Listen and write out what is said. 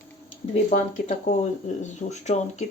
Дві банки такого згущенки.